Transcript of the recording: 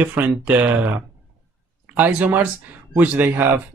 Different isomers which they have.